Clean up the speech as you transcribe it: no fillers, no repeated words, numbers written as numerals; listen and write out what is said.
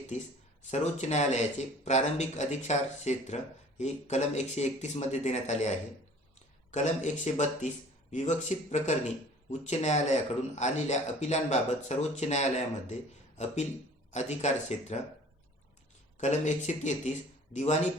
31, सर्वोच्च न्यायालयाचे प्रारंभिक अधिकार क्षेत्र हे कलम 131मध्ये देण्यात आले आहे. कलम 132, विवक्षित प्रकरणी उच्च न्यायालयाकडून आलेल्या अपिलांबाबत सर्वोच्च न्यायालयामध्ये अपील अधिकार क्षेत्र. कलम 133, दिवाणी.